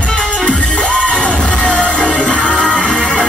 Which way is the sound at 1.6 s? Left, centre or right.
Left.